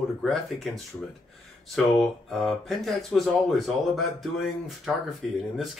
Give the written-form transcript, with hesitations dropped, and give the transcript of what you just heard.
Photographic instrument. So Pentax was always all about doing photography, and in this